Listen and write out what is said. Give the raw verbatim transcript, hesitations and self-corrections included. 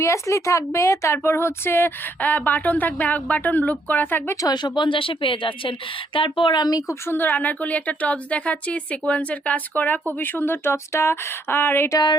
Obviously থাকবে। তারপর হচ্ছে বাটন থাকবে, half button loop করা থাকবে, ছয়শো পঞ্চাশে পেয়ে যাচ্ছেন। তারপর আমি খুব সুন্দর আনারকলি একটা টপস দেখাচ্ছি, সিকোয়েন্সের কাজ করা, খুবই সুন্দর টপসটা। আর এটার।